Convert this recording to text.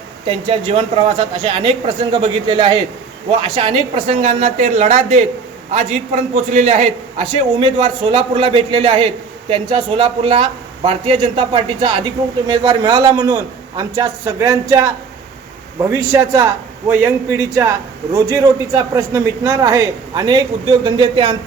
त्यांच्या जीवन प्रवासात असे अनेक प्रसंग बघितलेले आहेत व अशा अनेक प्रसंगांना ते लढा देत आज इथपर्यंत पोचलेले आहेत. असे उमेदवार सोलापूरला भेटलेले आहेत. त्यांचा सोलापूरला भारतीय जनता पार्टीचा अधिकृत उमेदवार मिळाला म्हणून आमच्या सगळ्यांच्या भविष्याचा व यंग पिढीच्या रोजीरोटीचा प्रश्न मिटणार आहे. अनेक उद्योगधंदे ते आणतील.